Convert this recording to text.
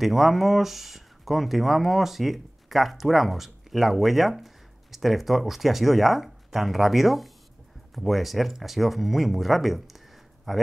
Continuamos, continuamos y capturamos la huella. Este lector, hostia, ¿ha sido ya tan rápido? No puede ser, ha sido muy, muy rápido. A ver.